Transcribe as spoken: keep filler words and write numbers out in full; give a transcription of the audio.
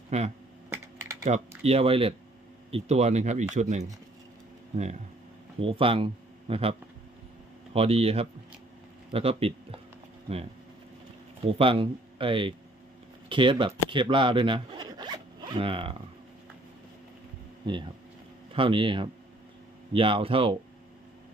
ฮะ กับ ear wireless อีกตัวหนึ่งครับ อีกชุดหนึ่ง นี่ หูฟังนะครับ พอดีครับ แล้วก็ปิด นี่ หูฟังไอ้ เคสแบบ Kevlar ด้วยนะ อ่า นี่ครับ เท่านี้ครับ ยาวเท่า